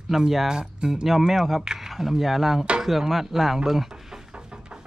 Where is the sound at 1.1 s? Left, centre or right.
Centre.